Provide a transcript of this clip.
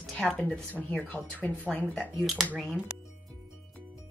Tap into this one here called Twin Flame with that beautiful green.